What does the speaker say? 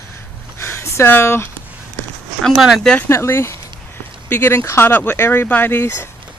So I'm gonna definitely be getting caught up with everybody's.